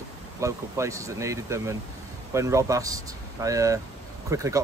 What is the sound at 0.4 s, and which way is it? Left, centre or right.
Speech, centre.